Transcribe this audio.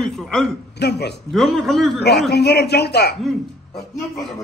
العيد. تنفس. يوم الخميس. راح تنضرب جلطة. تنفس.